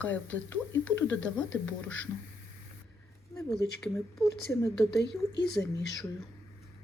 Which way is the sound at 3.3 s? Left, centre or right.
Centre.